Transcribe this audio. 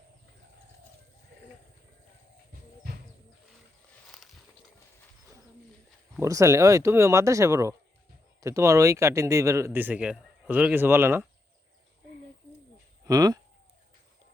বলছিলেন ওই তুমিও মাদ্রাসায় পড়ো, তো তোমার ওই কাটিং দিয়ে দিছে কে? হুজুর কিছু বলে না? হুম।